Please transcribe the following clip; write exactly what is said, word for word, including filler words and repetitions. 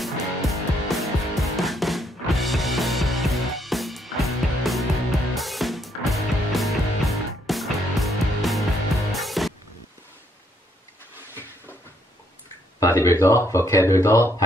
바디빌더, vocab builder.